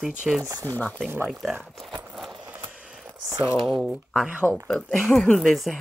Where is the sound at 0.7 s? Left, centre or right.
Left.